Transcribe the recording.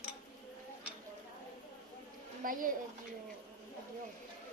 Bayia video.